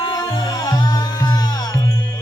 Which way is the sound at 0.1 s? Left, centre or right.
Left.